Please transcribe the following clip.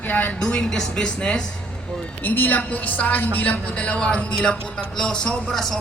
Yan, doing this business. Hindi lang po isa, hindi lang po dalawa, hindi lang po tatlo. Sobra, sobra.